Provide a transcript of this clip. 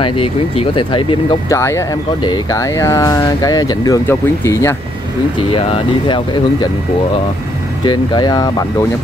Này thì quý anh chị có thể thấy bên góc trái á, em có để cái dẫn đường cho quý anh chị nha. Quý anh chị đi theo cái hướng dẫn của trên cái bản đồ nha.